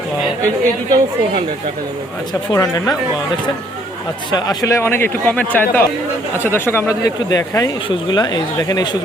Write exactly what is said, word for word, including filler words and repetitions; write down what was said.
এই এই দুটাও ফোর হান্ড্রেড টাকা যাবে। আচ্ছা, ফোর হান্ড্রেড না? ওয়াও, দেখছেন। আচ্ছা, আসলে অনেকে একটু কমেন্ট চায় তো। আচ্ছা দর্শক, আমরা যদি একটু দেখাই শুজগুলা, এই যে দেখেন এই শুজ।